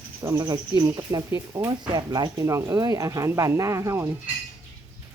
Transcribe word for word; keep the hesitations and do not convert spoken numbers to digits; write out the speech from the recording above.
ต้มแล้วก็จิ้มกับน้ำพริกโอ้ยแซ่บหลายพี่น้องเอ้ยอาหารบ้านนาเฮานี่